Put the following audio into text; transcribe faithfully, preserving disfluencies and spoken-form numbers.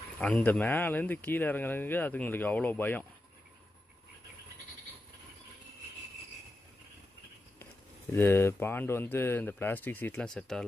அந்த மேலேருந்து கீழே இறங்குறதுக்கு அதுங்களுக்கு அவ்வளோ பயம். இது பாண்டு வந்து இந்த பிளாஸ்டிக் சீட்லாம் செட் ஆகல.